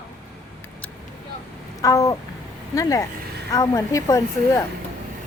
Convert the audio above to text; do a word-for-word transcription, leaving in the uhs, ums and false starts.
เอานั่นแหละ เอาเหมือนที่เฟิร์นซื้ออะ